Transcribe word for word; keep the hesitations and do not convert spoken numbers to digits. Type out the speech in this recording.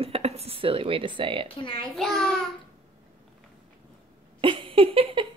That's a silly way to say it. Can I see? Yeah.